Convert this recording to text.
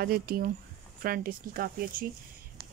देती हूँ। फ्रंट इसकी काफ़ी अच्छी।